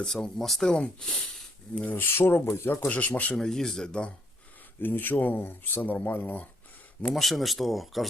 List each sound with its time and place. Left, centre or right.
0.0 s speech: centre
0.7 s speech: centre
1.8 s speech: left
2.8 s speech: left
3.3 s speech: centre
4.8 s speech: left
7.1 s speech: centre